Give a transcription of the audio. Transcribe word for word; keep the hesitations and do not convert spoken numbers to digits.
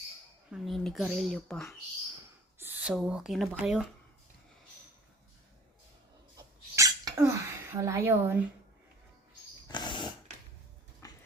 Naninigarilyo pa. So, okay na ba kayo? Ah, wala yon.